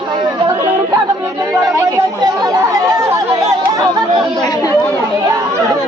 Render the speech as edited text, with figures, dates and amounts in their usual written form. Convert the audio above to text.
Pedalu.